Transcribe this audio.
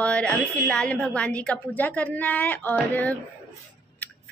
और अभी फ़िलहाल भगवान जी का पूजा करना है और।